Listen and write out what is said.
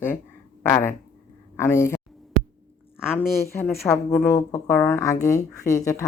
পারেন। আমি এখানে সবগুলো উপকরণ আগেই ফ্রিজে।